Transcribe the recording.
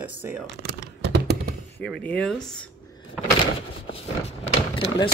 Sale. Here it is. Okay, let's